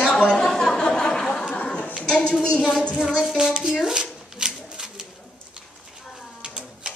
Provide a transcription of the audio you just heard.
That one. And do we have a talent back here?